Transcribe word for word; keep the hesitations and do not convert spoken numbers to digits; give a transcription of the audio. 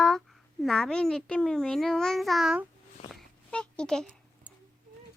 나비 니트 미미는 완성. 네, 이제.